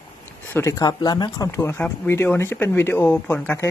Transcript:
สวัสดีครับร้านแม็กคอมทูนครับวิดีโอนี้จะเป็นวิดีโอผลการ test.